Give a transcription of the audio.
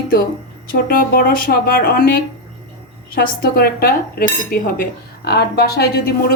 তো ছোট বড় সবার অনেক স্বাস্থ্যকর একটা রেসিপি হবে। আর বাসায় যদি।